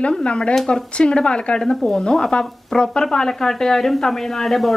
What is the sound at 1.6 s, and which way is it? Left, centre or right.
Speech, centre.